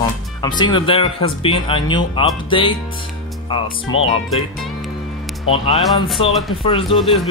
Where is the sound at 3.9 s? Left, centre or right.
Centre.